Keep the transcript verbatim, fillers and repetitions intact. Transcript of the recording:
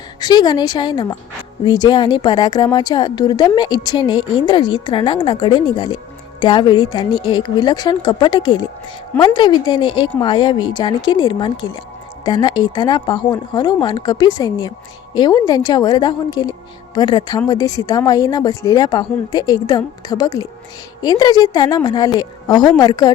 श्री गणेशाय नमा. विजय आणि पराक्रमाच्या दुर्दम्य इच्छेने इंद्रजीत रणांगणाकडे निघाले. त्यावेळी त्यांनी एक विलक्षण कपट केले. मंत्रविद्येने एक मायावी जानकी निर्माण केल्या. त्यांना येताना पाहून हनुमान कपी सैन्य येऊन त्यांच्यावर दाहून गेले. पण रथामध्ये सीतामाईंना बसलेल्या पाहून ते एकदम थबकले. इंद्रजीत त्यांना म्हणाले, अहो मर्कट.